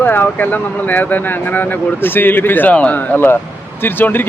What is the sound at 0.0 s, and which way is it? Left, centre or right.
Speech, left.